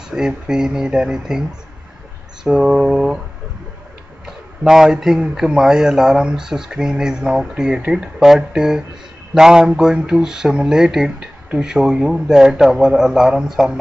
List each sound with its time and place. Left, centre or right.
0.1 s speech: centre
2.4 s speech: centre
4.6 s speech: centre